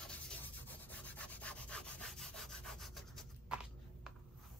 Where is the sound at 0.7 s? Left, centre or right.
Centre.